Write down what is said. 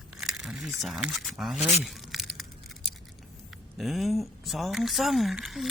คันที่สามมาเลย หนึ่ง สอง สาม